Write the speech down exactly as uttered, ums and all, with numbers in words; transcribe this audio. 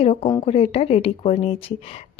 এরকম করে এটা রেডি করে নিয়েছি।